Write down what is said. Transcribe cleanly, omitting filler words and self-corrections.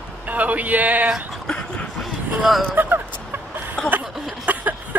Oh yeah.